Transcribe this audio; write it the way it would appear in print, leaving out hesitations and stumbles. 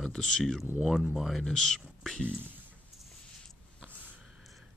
Parentheses 1 minus p.